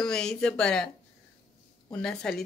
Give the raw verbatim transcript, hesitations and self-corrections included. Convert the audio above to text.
Me hice para una salida.